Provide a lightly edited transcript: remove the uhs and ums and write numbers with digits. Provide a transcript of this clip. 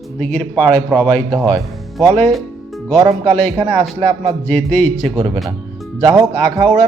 দিঘির পাড়ে প্রবাহিত হয়। ফলে গরমকালে এখানে আসলে আপনার যেতেই ইচ্ছে করবে না। যা হোক, আখাউড়ার।